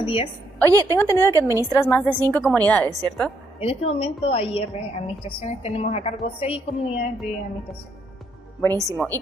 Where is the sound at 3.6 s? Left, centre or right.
Left.